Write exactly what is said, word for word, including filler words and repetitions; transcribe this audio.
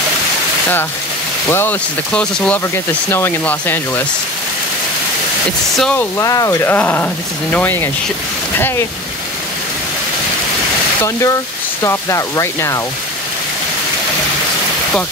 Ah, well, this is the closest we'll ever get to snowing in Los Angeles. It's so loud. Ah, this is annoying as shit. Hey! Thunder, stop that right now. Fuck.